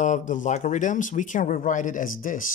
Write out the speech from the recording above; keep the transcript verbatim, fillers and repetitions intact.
Of the logarithms, we can rewrite it as this.